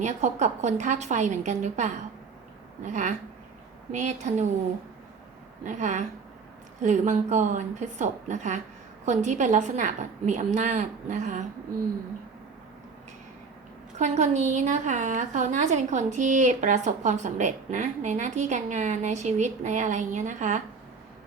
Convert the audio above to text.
เนี่ยคบกับคนธาตุไฟเหมือนกันหรือเปล่า นะคะ เมษธนู นะคะ หรือมังกรพฤษภนะคะ คนที่เป็นลักษณะมีอำนาจนะคะ คนคนนี้นะคะ เขาน่าจะเป็นคนที่ประสบความสำเร็จนะ ในหน้าที่การงานในชีวิตในอะไรอย่างเงี้ยนะคะ